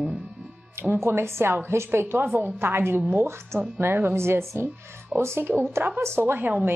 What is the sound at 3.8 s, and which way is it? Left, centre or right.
A woman's voice, right.